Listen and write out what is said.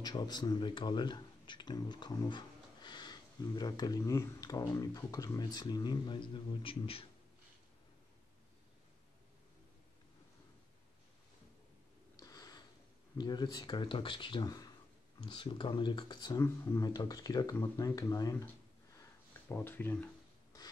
Չափսն եմ վեկալել, չգիտեմ որքանով իմ վրա կլինի, կարող է մի փոքր մեծ լինի, բայց դե ոչինչ։ Գեղեցիկ է, հետաքրքիր է։ Սիլկաները կգցեմ, ում հետաքրքիր է կմտնեն, կնայեն, կպատվիրեն։